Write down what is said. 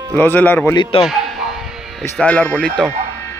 Los del arbolito. Ahí está el arbolito.